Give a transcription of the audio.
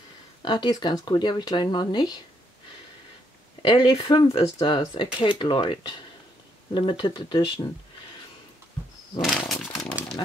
Ach, die ist ganz cool. Die habe ich gleich noch nicht. LE5 ist das. Arcade Lloyd. Limited Edition. So, packen wir mal.